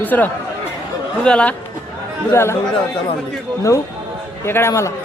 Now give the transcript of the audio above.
दुसरं दुधाला 9 एका टायमाला.